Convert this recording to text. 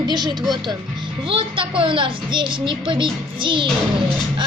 Бежит, вот он. Вот такой у нас здесь непобедимый.